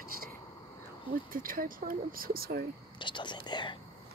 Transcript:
With the tripod, I'm so sorry. There's nothing there.